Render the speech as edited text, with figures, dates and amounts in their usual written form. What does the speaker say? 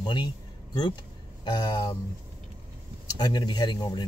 Money group. I'm going to be heading over to